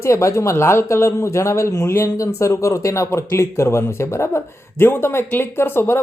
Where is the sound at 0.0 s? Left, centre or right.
Left.